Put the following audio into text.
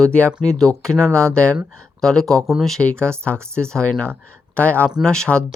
যদি আপনি দক্ষিণা না দেন তাহলে কখনো সেই কাজ সাকসেস হয় না। তাই আপনার সাধ্য।